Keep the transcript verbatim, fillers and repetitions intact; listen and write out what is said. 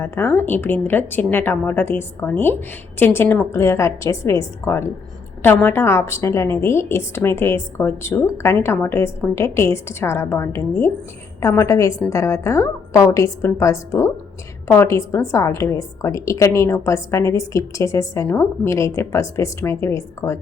తర్వాత ఇప్పుడు ఇందులో చిన్న టమాటో తీసుకొని చిన్న చిన్న ముక్కలుగా కట్ చేసి వేసుకోవాలి. టమాటా ఆప్షనల్ అనేది, ఇష్టమైతే వేసుకోవచ్చు, కానీ టమాటో వేసుకుంటే టేస్ట్ చాలా బాగుంటుంది. టమాటో వేసిన తర్వాత పావు టీ స్పూన్ పసుపు, పావు tea spoon salt వేసుకోవాలి. ఇక్కడ నేను పసుపు అనేది స్కిప్ చేసేసాను, మీరైతే పసుపు ఇష్టమైతే వేసుకోవచ్చు.